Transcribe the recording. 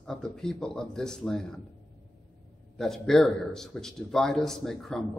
of the people of this land, that barriers which divide us may crumble.